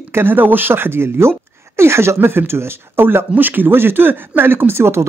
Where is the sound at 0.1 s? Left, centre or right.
Right.